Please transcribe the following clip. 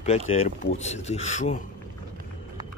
Опять AirPods. Ты шо?